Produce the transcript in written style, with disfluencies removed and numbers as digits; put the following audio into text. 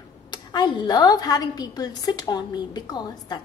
I love having people sit on me because that's